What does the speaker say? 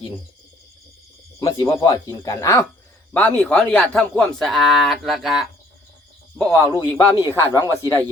กิน มันสิบ่พอกินกัน เอ้า บ่าวมีขออนุญาตทำความสะอาดแล้วก็บ่ออกลูกอีก บ่าวมีคาดหวังว่าสิได้